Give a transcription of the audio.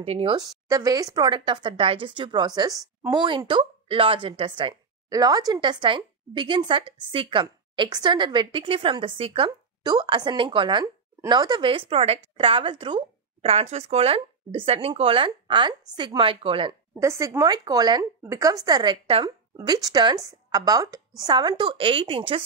Continues. The waste product of the digestive process move into large intestine. Large intestine begins at cecum, extended vertically from the cecum to ascending colon. Now the waste product travel through transverse colon, descending colon and sigmoid colon. The sigmoid colon becomes the rectum, which turns about 7 to 8 inches.